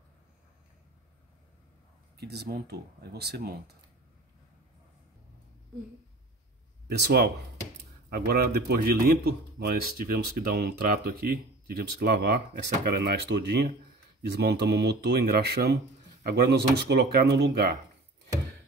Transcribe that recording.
Que desmontou. Aí você monta. Pessoal, agora depois de limpo, nós tivemos que dar um trato aqui, tivemos que lavar essa carenagem todinha, desmontamos o motor, engraxamos. Agora nós vamos colocar no lugar.